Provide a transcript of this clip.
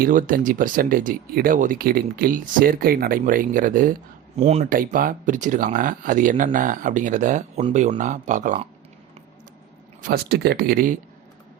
25% இடஒதுக்கீடின் கீழ் சேர்க்கை நடைமுறைங்கிறது மூணு டைப்பாக பிரிச்சிருக்காங்க. அது என்னென்ன அப்படிங்கிறத ஒன் பை ஒன்னாக பார்க்கலாம். First category.